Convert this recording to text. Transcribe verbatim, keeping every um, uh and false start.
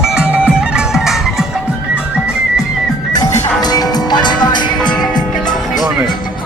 Come?